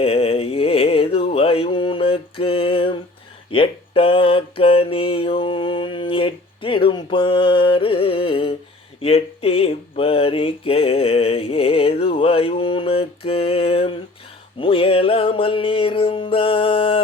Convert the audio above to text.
ஏதுவாய் உனக்கு. எட்டாக்கனியும் எட்டிடும் பாரு, எட்டி பறிக்க ஏதுவாய் உனக்கு. முயலாமல் இருந்தால்.